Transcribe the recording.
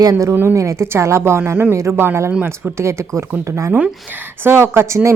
అందరూ? నేనైతే చాలా బాగున్నాను. మీరు బాగుండాలని మనస్ఫూర్తిగా అయితే కోరుకుంటున్నాను. సో ఒక చిన్న